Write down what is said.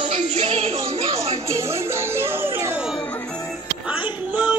And jiggle, now I'm doing the noodle. I'm